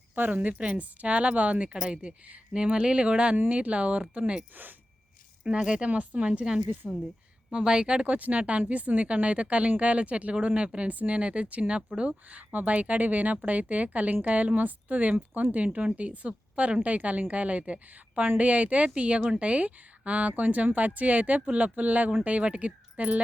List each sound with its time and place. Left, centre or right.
0.2 s a woman's voice: right
5.6 s a woman's voice: right
8.0 s a woman's voice: right
10.8 s a woman's voice: right
11.9 s speech: right
12.3 s a woman's voice: right